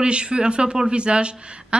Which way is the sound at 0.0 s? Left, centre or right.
Right.